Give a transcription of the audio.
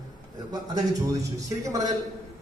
അദ്ദേഹം ചോദിച്ചു. ശരിക്കും പറഞ്ഞാൽ